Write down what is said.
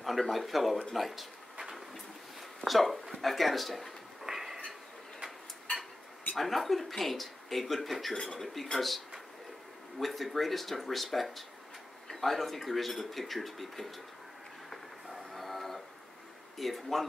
Under my pillow at night. So, Afghanistan. I'm not going to paint a good picture about it because, with the greatest of respect, I don't think there is a good picture to be painted. If one